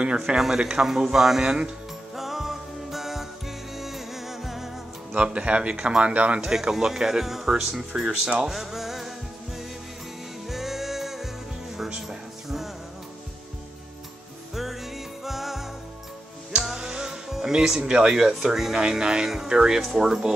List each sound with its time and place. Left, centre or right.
0.4 s speech: centre
2.1 s music: centre
5.1 s a man's voice: right
6.4 s speech: centre
10.5 s music: centre
14.5 s music: centre
16.6 s speech: centre